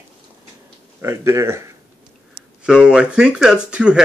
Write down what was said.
Right there. So I think that's too heavy.